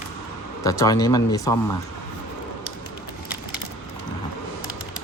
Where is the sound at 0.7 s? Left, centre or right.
Centre.